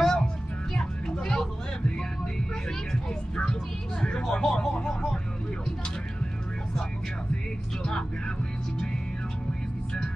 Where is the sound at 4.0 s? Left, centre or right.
Centre.